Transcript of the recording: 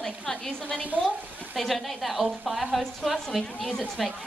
They can't use them anymore. They donate that old fire hose to us so we can use it to make